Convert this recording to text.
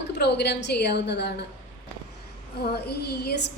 നമുക്ക് പ്രോഗ്രാം ചെയ്യാവുന്നതാണ്. ഈ ESP.